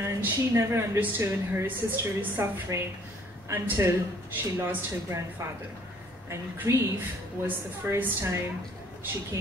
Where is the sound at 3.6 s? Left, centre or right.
Right.